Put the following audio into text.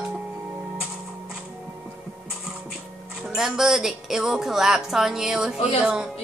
Remember, it will collapse on you if you don't.